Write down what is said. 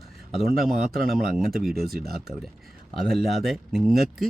അതുകൊണ്ട് മാത്രമാണ് നമ്മൾ അങ്ങനത്തെ വീഡിയോസ് ഇടാത്തവരെ. അതല്ലാതെ നിങ്ങൾക്ക്